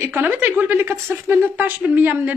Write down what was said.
Economy تيقول باللي كتصرف 18% من.